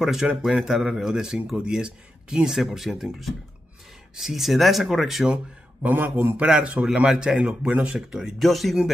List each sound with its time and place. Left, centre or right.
0.0 s speech: centre
5.3 s a man's voice: right
6.4 s speech: centre
8.4 s speech: centre